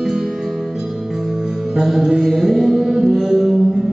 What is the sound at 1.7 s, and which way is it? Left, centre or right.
Music, centre.